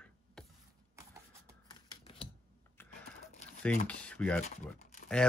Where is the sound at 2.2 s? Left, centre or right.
Centre.